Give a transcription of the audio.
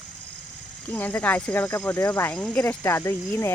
ഇങ്ങനത്തെ കാഴ്ചകളൊക്കെ പൊതുവെ ഭയങ്കര ഇഷ്ടമാണ്. അത് ഈ